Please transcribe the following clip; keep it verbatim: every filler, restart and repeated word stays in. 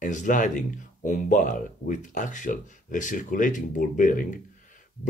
And sliding on bar with axial recirculating ball bearing.